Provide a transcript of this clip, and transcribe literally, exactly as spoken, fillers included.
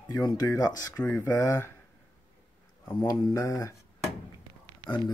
You undo that screw there and one there, and